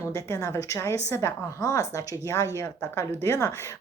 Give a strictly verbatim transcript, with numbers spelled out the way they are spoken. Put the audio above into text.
Дитина вивчає себе, ага, значить, я є така людина.